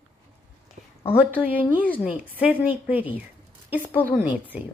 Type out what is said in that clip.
Готую ніжний сирний пиріг із полуницею.